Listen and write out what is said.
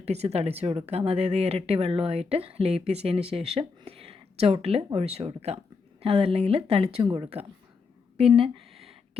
തളിച്ചു കൊടുക്കാം. അതായത് ഇരട്ടി വെള്ളമായിട്ട് ലയിപ്പിച്ചതിന് ശേഷം ചോട്ടിൽ ഒഴിച്ചു കൊടുക്കാം. അതല്ലെങ്കിൽ തളിച്ചും കൊടുക്കാം. പിന്നെ.